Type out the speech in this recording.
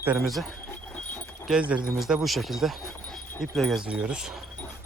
İneklerimizi gezdirdiğimizde bu şekilde iple gezdiriyoruz.